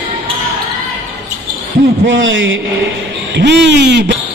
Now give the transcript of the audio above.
2 point. 3.